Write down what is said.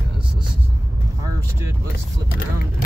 This is harvested. Let's flip around.